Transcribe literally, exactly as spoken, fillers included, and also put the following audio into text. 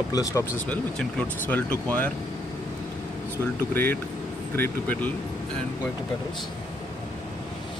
Popular stops as well, which includes swell to choir, swell to grate, grate to pedal, and choir to pedals.